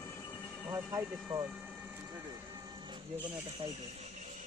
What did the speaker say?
হ্যাঁ, সাইডে সর, যে কোনো একটা সাইডে।